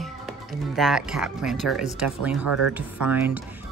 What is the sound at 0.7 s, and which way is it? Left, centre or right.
Speech, centre.